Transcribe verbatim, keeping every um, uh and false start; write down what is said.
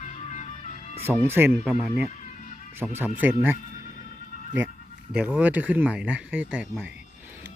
สองเซนประมาณเนี้ย สองสามเซนนะ เนี่ย เดี๋ยวก็จะขึ้นใหม่นะก็จะแตกใหม่